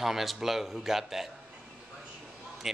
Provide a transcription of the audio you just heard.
Comments below who got that.